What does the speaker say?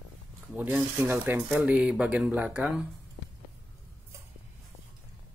Kemudian tinggal tempel di bagian belakang.